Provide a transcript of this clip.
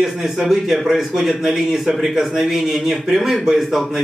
Интересные события происходят на линии соприкосновения не в прямых боестолкновениях,